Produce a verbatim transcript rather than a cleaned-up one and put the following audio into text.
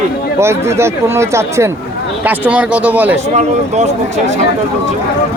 বয়স দুই দাঁত, পনেরো চাচ্ছেন। কাস্টমার কত বলে? দশ বলছে, সাড়ে দশ বলছে।